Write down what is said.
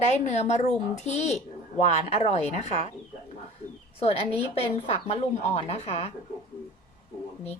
ได้เนื้อมะรุมที่หวานอร่อยนะคะ ส่วนอันนี้เป็นฝักมะรุมอ่อนนะคะ นี่